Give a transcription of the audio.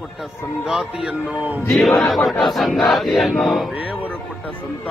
ಕೊಟ್ಟ ಸಂಗಾತಿಯನ್ನು, ಜೀವನ ಕೊಟ್ಟ ಸಂಗಾತಿಯನ್ನು, ದೇವರು ಕೊಟ್ಟ ಸಂತಾನ.